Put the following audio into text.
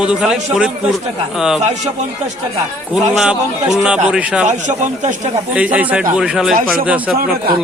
মধুখালী, ফরিদপুর, 650 টাকা, খুলনা, বরিশাল, 650 টাকা। এই সাইড বরিশালের পাশ দিয়ে আছে আপনার।